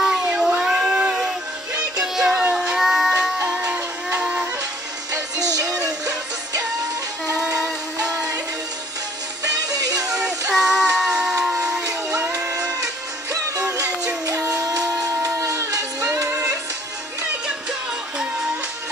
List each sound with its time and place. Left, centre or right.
0.4 s a sound: centre
2.0 s music: centre
5.1 s music: right
9.4 s music: right
10.5 s music: centre
12.3 s music: right